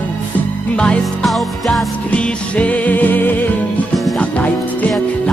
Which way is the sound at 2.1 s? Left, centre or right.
Centre.